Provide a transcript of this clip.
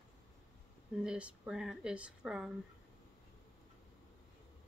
And this brand is from